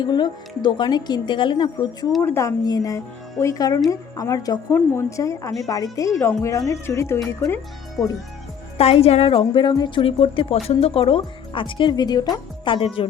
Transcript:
এগুলো দোকানে কিনতে গেলে না প্রচুর দাম নিয়ে নেয়। ওই কারণে আমার যখন মন চায় আমি বাড়িতেই রং বেরঙের চুড়ি তৈরি করে পরি। তাই যারা রং বেরঙের চুড়ি পরতে পছন্দ করো, আজকের ভিডিওটা তাদের জন্য।